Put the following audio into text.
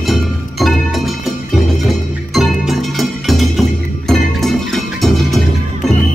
(no speech)